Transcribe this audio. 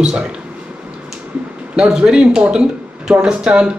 Side. Now it's very important to understand